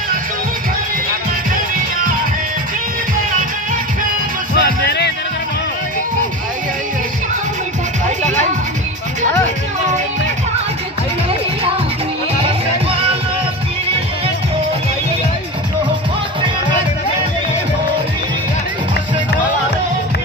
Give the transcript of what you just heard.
अंधेरे इधर।